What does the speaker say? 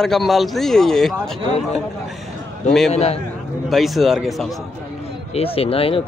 का माल सही है ये। मैं 22,000 के हिसाब से। ऐसे ना है ना।